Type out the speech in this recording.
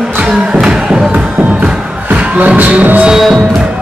Like Jesus.